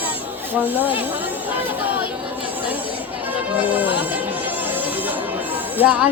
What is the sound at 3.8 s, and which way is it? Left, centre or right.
Speech, centre.